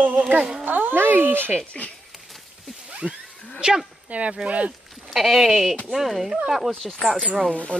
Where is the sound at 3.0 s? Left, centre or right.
Right.